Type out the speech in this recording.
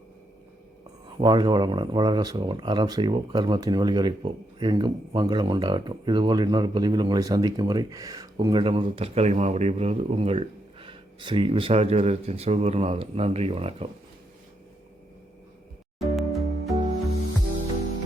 வாழ்க வளமுடன், வளர்க சுகமுடன். அறம் செய்வோம், கர்மத்தின் வழிகரைப்போம். எங்கும் மங்களம் உண்டாகட்டும். இதுபோல் இன்னொரு பதிவில் உங்களை சந்திக்கும் வரை உங்களிடமிருந்து தற்காலிகமாக விடைபெறுவது உங்கள் ஸ்ரீ விசாகஜோதிடத்தின் சிவகுருநாதன். நன்றி, வணக்கம்.